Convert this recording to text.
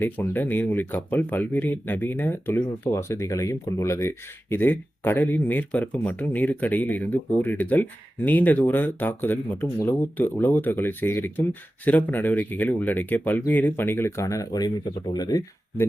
கொண்ட நீர்மூழ்கி கப்பல் பல்வேறு நவீன தொழில்நுட்ப வசதிகளையும் கொண்டுள்ளது. இது கடலின் மேற்பரப்பு மற்றும் நீருக்கடியில் இருந்து போரிடுதல், நீண்ட தூர தாக்குதல் மற்றும் உளவு தகவலை சேகரிக்கும் சிறப்பு நடவடிக்கைகளை உள்ளடக்கிய பல்வேறு பணிகளுக்கான வடிவமைக்கப்பட்டுள்ளது. இந்த.